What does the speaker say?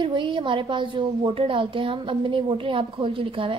फिर वही हमारे पास जो वाटर डालते हैं हम, अब मैंने वाटर यहाँ पे खोल के लिखा हुआ है।